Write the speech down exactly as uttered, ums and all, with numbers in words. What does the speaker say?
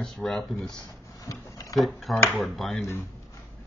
Wrapped in this thick cardboard binding.